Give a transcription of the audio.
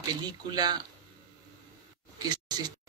Película que se